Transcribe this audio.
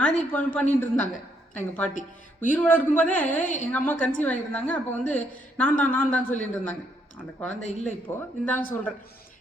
மாதிரி பண்ணிட்டு இருந்தாங்க எங்கள் பாட்டி. உயிரோடு இருக்கும்போதே எங்கள் அம்மா கன்சீவ் ஆகியிருந்தாங்க. அப்போ வந்து நான் தான் நான் தான் சொல்லிட்டு இருந்தாங்க. அந்த குழந்தை இல்லை இப்போது, இருந்தாலும் சொல்கிறேன்.